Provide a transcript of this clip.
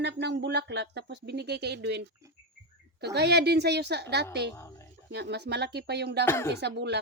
Ng bulaklak tapos binigay kay Edwin. Kagaya din sa'yo sa dati. Nga, mas malaki pa yung dahon kaysa bulak.